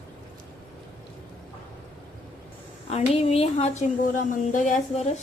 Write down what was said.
आणि मी हा चिंबोरा मंद गॅसवरच.